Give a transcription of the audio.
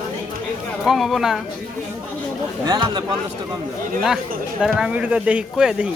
কম হবো না? নেন আপনি 50 টাকা কম দেন। না, দাঁড়ান, আমি একটু দেখি, কয়ে দেখি।